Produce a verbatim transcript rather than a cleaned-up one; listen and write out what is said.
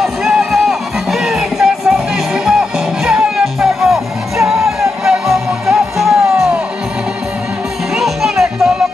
Sierra, Virgen Santísima, ya le pegó, ya le pegó, muchacho. Lo conectó, lo